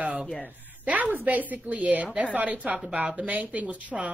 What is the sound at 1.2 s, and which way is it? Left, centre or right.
A woman's voice, right.